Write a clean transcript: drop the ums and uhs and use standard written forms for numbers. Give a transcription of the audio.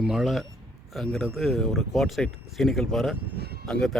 மலைங்கிறது ஒரு குவாட்சைட் சீனிக்கல் பாறை. அங்கே.